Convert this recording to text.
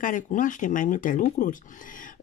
Care cunoaște mai multe lucruri.